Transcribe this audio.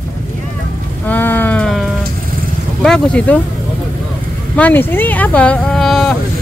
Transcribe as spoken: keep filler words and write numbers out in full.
Ah, bagus itu. Manis. Ini apa? Uh,